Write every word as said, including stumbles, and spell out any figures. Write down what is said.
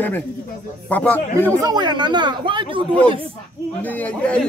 Papa, Minim sɛ woyɛ nana, why do you do this?